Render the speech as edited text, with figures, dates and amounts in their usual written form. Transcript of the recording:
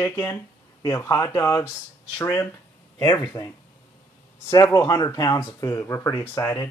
Chicken, we have hot dogs, shrimp, everything. Several hundred pounds of food. We're pretty excited.